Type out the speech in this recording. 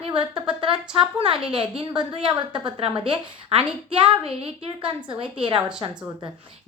वृत्तपत्रात छापून आलेली आहे, दीनबंधू या वृत्तपत्रामध्ये. आणि त्यावेळी टिळकांचं वय 13 वर्षांचं होतं.